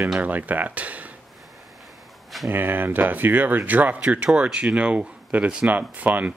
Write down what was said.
In there like that. And if you've ever dropped your torch, you know that it's not fun.